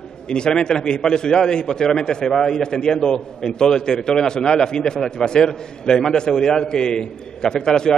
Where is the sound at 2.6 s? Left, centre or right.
Left.